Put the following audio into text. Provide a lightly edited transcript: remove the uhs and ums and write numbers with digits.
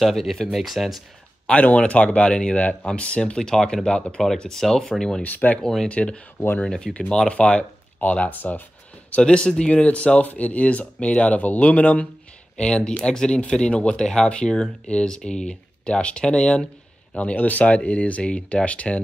Of it, if it makes sense. I don't want to talk about any of that. I'm simply talking about the product itself for anyone who's spec oriented, wondering if you can modify it, all that stuff. So this is the unit itself. It is made out of aluminum, and the exiting fitting of what they have here is a -10AN, and on the other side, it is a -10.